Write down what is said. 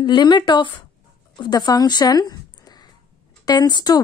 Limit of the function tends to